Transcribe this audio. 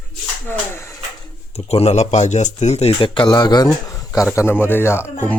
तर कोणाला पाहिजे असतील तर इथे कलागण कारखान्यामध्ये या.